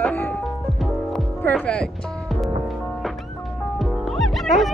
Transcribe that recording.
Perfect.